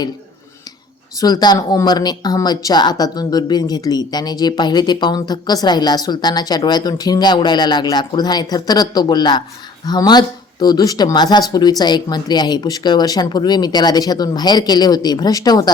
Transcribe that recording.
सुलतान ओमरने अहमदच्या हातातून दुर्बीण घेतली. त्याने जे पाहिले ते पाहून थक्कच राहिला. सुलतानाच्या डोळ्यातून ठिणग्या उडायला लागल्या. क्रोधाने थरथरत तो बोलला, "अहमद, तो दुष्ट माझाच पूर्वीचा एक मंत्री आहे. पुष्कळ वर्षांपूर्वी मी त्याला देशातून बाहेर केले होते. भ्रष्ट होता.